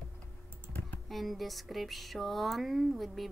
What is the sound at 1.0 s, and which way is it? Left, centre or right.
Speech, centre.